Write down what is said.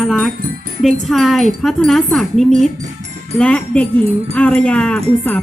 ลักษณ์ เด็กชายพัฒนศักดิ์นิมิตร และเด็กหญิงอารยาอุสา